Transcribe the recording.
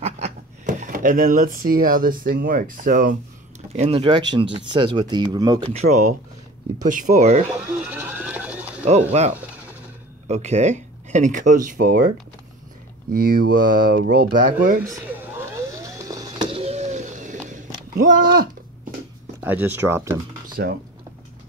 And then let's see how this thing works. So in the directions it says with the remote control, you push forward. Oh, wow. Okay. And it goes forward. You roll backwards. Ah! I just dropped him. So.